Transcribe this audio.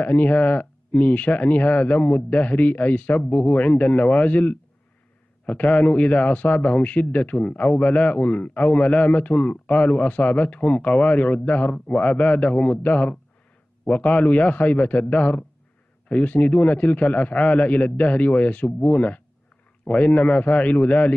من شأنها ذم الدهر، أي سبه عند النوازل، فكانوا إذا أصابهم شدة أو بلاء أو ملامة قالوا أصابتهم قوارع الدهر وأبادهم الدهر، وقالوا يا خيبة الدهر، فيسندون تلك الأفعال إلى الدهر ويسبونه، وإنما فاعل ذلك.